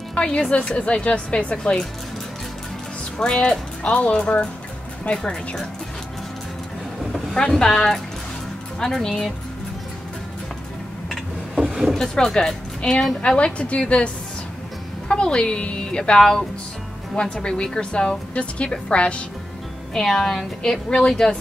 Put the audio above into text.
How I use this is I just basically spray it all over my furniture. Front and back, underneath, just real good. And I like to do this probably about once every week or so, just to keep it fresh. And it really does